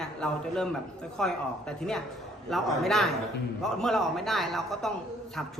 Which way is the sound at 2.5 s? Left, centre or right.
Centre.